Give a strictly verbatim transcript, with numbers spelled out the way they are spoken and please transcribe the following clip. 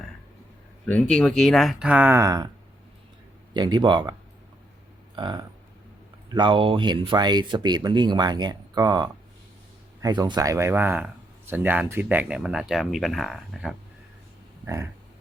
หรือจริงๆเมื่อกี้นะ ถ้า อย่างที่บอกอะ เราเห็นไฟ speed มันวิ่งออกมาอย่างเงี้ยก็ ให้สงสัยไว้ว่าสัญญาณ feedback เนี่ยมันอาจจะมีปัญหานะครับ นะ